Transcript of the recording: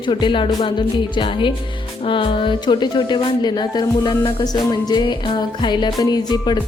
छोटे लाडू बांधून घ्यायचे आहे. छोटे छोटे बांधले ना तर मुलांना कसं म्हणजे खायला पण इझी पडतं.